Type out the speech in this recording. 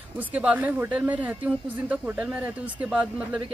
उसके बाद मैं होटल में रहती हूँ, कुछ दिन तक होटल में रहती हूँ। उसके बाद मतलब एक।